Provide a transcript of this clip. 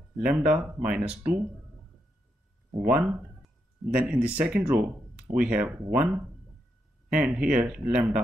lambda minus 2, 1. Then in the second row we have 1, and here lambda